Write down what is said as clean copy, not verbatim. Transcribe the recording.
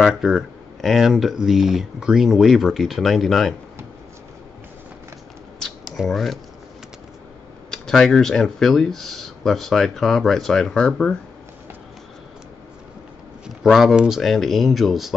Refractor and the Green Wave rookie to 99. All right. Tigers and Phillies. Left side Cobb, right side Harper. Bravos and Angels.